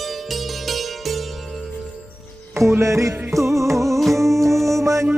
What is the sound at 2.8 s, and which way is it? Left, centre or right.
Music, right.